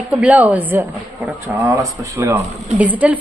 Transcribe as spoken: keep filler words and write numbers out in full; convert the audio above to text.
Blouse. కూడా చాలా special గా ఉంటుంది. డిజిటల్.